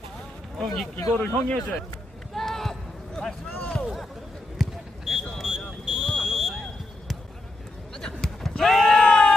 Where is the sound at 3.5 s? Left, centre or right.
Left.